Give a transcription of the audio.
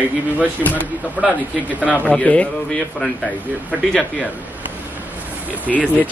आएगी भी बस शिमर की कपड़ा देखिए कितना बढ़िया सर। और ये फ्रंट आएगी फटी जाके यार, ये फेस। ये।